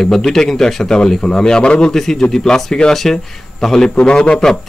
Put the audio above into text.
দুইটা কিন্তু একসাথে আবার লিখুন। আমি আবারও বলতেছি, যদি প্লাস ফিগার আসে তাহলে প্রবাহ বা প্রাপ্তি।